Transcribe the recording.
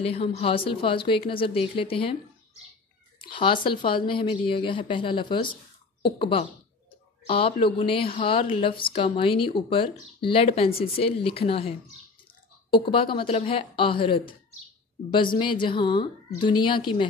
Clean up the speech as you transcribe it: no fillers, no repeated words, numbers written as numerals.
पहले हम ख़ास अल्फाज को एक नज़र देख लेते हैं। ख़ास अल्फाज में हमें दिया गया है पहला लफ्ज़ उक़बा। आप लोगों ने हर लफ्ज़ का मायने ऊपर लेड पेंसिल से लिखना है। उक़बा का मतलब है आखिरत, बज़्म जहां दुनिया की।